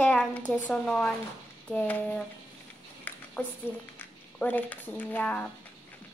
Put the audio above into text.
Anche sono anche questi orecchini a.